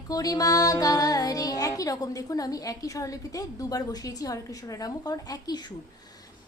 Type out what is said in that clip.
করি মা গা রে, একই রকম। দেখুন আমি একই স্বরলিপিতে দুবার বসিয়েছি হরে কৃষ্ণ হরে রাম, কারণ একই সুর।